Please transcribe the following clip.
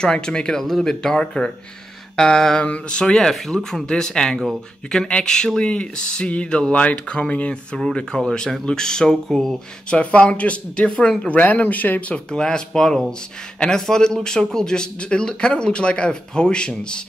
Trying to make it a little bit darker. So yeah, if you look from this angle, you can actually see the light coming in through the colors and it looks so cool. So I found just different random shapes of glass bottles and I thought it looked so cool. Just it kind of looks like I have potions.